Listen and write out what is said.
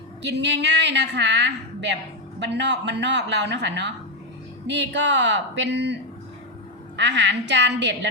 กินง่าย ๆนะคะ แบบบ้านนอกบ้านนอกเราเนาะค่ะเนาะ นี่ก็เป็น อาหารจานเด็ดแล้ว